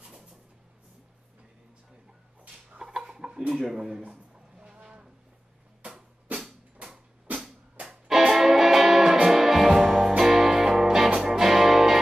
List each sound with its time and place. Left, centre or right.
2.8 s chicken: centre
3.5 s speech: centre
4.1 s a sound: right
6.3 s music: right
8.2 s music: centre